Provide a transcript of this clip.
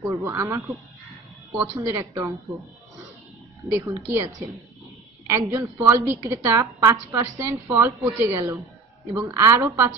করব। আমার খুব পছন্দের একটা অঙ্ক। দেখুন কি আছে, একজন ফল বিক্রেতা 5% ফল পচে গেল এবং আরও 5।